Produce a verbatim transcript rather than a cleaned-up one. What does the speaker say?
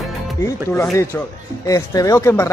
Y tú lo has dicho. Este, veo que en Barranquilla